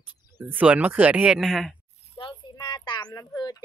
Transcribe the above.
สวนมะเขือเทศนะคะ เจ้าสิมาตามลำเพอ